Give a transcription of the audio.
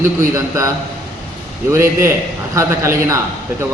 ఎందుకు ఇదంతా? ఎవరైతే అర్హత కలిగిన ప్రతి